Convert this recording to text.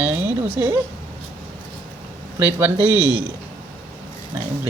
นดูสิ ผลิตวันที่ ไหนผลิ